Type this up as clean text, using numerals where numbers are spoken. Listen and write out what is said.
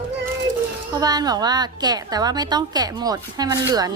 พ่อบ้านบอกว่าแกะแต่ว่าไม่ต้องแกะหมดให้มันเหลือ